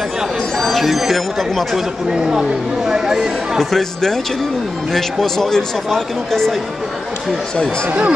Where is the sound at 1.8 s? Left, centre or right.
Centre.